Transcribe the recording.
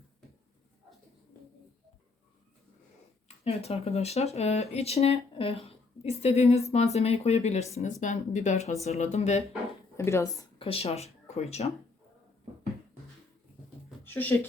Evet arkadaşlar, içine istediğiniz malzemeyi koyabilirsiniz. Ben biber hazırladım ve biraz kaşar koyacağım. Şu şekilde.